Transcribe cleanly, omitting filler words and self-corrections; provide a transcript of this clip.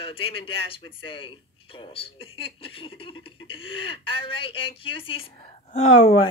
Damon Dash would say. Pause. All right, and QC. All right.